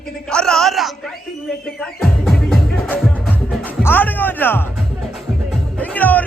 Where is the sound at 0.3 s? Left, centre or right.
Centre.